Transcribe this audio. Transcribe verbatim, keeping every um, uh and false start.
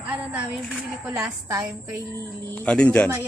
Ano namin, binili ko last time kay Lily. Alin dyan? May